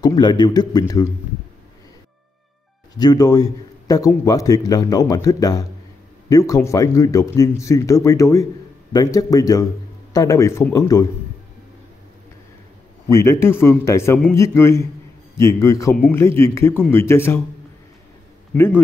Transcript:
Cũng là điều rất bình thường. Vừa rồi ta cũng quả thiệt là nổ mạnh hết đà. Nếu không phải ngươi đột nhiên xuyên tới quấy rối, đoán chắc bây giờ ta đã bị phong ấn rồi. Quỷ đế tứ phương tại sao muốn giết ngươi? Vì ngươi không muốn lấy duyên khí của người chơi sao? Nếu ngươi